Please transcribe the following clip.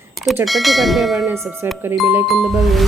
તો ઝટપટું કાઠિયાવાડને સબસ્ક્રાઈબ કરી bell icon દબાવી.